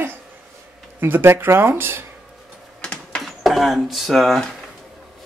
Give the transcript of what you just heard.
In the background, and.